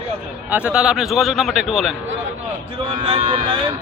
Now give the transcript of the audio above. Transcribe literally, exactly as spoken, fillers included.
আচ্ছা, তাহলে আপনি যোগাযোগ নাম্বারটা একটু বলেন। Zero one nine four nine.